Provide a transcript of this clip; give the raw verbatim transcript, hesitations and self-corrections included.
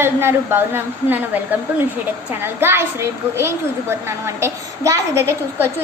ఉన్నారు బాగున్నాను అనుకుంటున్నాను. Welcome to Nishi Tech channel. Guys, రేపు ఏం చూసిపోతున్నాను అంటే గాయస్, ఇదైతే చూసుకోవచ్చు.